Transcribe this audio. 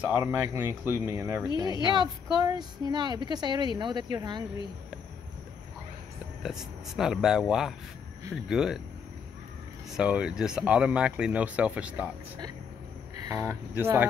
Automatically include me in everything. huh? Yeah, Of course. You know, because I already know that you're hungry. That's not a bad wife. You're good. So just automatically no selfish thoughts. Huh? Just like.